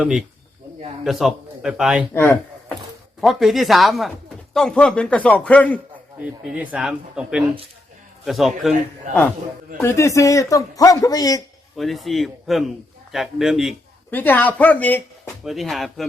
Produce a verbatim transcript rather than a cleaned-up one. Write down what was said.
มอีกกระสอบไปลาย เออพอปีที่สามอะต้องเพิ่มเป็นกระสอบครึ่ง ๆปีปีที่สามต้องเป็นกระสอบครึ่ง อ่ะปีที่สี่ต้องเพิ่มขึ้นไปอีก ปีที่สี่เพิ่มจากเดิมอีก ปีที่ห้าเพิ่มอีก ปีที่ห้าเพิ่ม